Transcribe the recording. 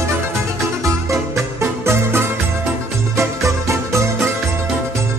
(no speech)